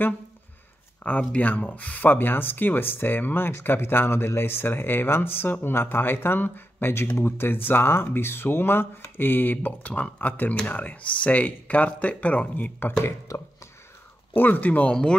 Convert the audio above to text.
Abbiamo Fabianski, West Ham, il capitano dell'Leicester Evans, una Titan, Magic Boot e Zaha, Bissouma e Botman a terminare. 6 carte per ogni pacchetto. Ultimo.